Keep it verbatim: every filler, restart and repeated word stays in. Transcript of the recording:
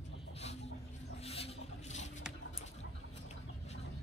(no speech)